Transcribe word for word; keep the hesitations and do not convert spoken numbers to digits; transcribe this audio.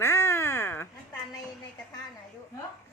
นะ น้ำตาลในในกระทะนะยุ เนอะ